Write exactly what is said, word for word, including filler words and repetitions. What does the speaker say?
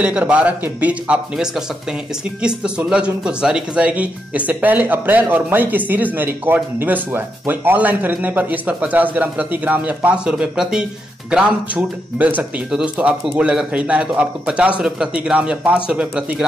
लेकर बारह के बीच आप निवेश कर सकते हैं। इसकी किस्त सोलह जून को जारी की जाएगी। इससे पहले अप्रैल और मई की सीरीज में रिकॉर्ड निवेश हुआ है। वहीं ऑनलाइन खरीदने पर इस पर पचास ग्राम प्रति ग्राम या पांच सौ रुपए प्रति ग्राम छूट मिल सकती है। तो दोस्तों आपको गोल्ड अगर खरीदना है तो आपको पचास रुपए प्रति ग्राम या पांच सौ रुपए प्रति ग्राम।